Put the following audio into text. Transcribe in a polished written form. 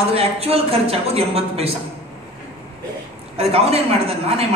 ಆದರೆ ಆ್ಯಕ್ಚುಯಲ್ ಖರ್ಚಾಗೋದು 80 ಪೈಸಾ. ಅದಕ್ಕೆ ಅವನೇನು ಮಾಡ್ದ, ನಾನೇ.